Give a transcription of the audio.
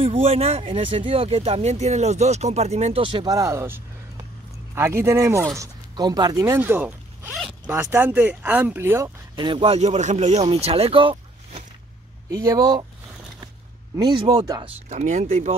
Buena en el sentido de que también tiene los dos compartimentos separados. Aquí tenemos compartimento bastante amplio, en el cual yo, por ejemplo, llevo mi chaleco y llevo mis botas, también tipo.